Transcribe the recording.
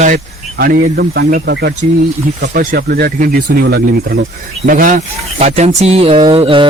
आहेत आणि एकदम चांगल्या प्रकारची ही कपाशी आपल्याला या ठिकाणी दिसून येऊ लागली. मित्रांनो, बघा, पात्यांची.